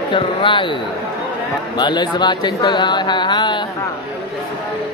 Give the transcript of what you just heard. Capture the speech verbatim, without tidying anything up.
ក្រៅបាទលើសេវាចេញទៅហើយហើយហើយ។